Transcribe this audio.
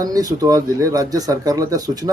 सुतोवाच दिले, राज्य सरकारला त्या सूचना.